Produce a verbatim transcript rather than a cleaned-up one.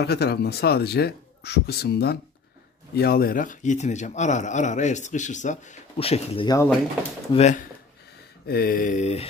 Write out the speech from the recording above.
Arka tarafından sadece şu kısımdan yağlayarak yetineceğim. Ara ara ara ara eğer sıkışırsa bu şekilde yağlayın ve ee,